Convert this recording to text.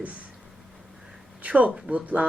Çok mutlu.